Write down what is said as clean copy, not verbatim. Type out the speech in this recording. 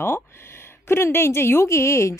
그런데 이제 여기.